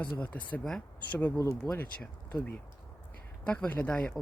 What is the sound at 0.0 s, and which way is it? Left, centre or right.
Speech, centre.